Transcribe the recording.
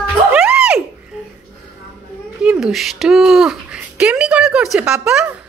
কি দুষ্টু, কেমনি করে করছে পাপা?